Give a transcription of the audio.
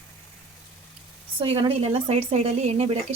So ಈಗ ನೋಡಿ, ಇಲ್ಲೆಲ್ಲ ಸೈಡಲ್ಲಿ ಎಣ್ಣೆ ಬಿಡೋಕ್ಕೆ.